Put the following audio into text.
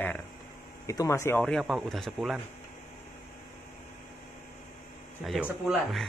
Itu masih ori apa udah sepulan? Sudah Ayo. Sepulan.